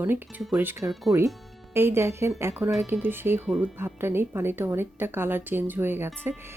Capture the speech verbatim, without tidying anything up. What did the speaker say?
অনেক কিছু পরিষ্কার করি। এই দেখেন, এখন আর কিন্তু সেই হলুদ ভাবটা নেই, পানিটা অনেকটা কালার চেঞ্জ হয়ে গেছে।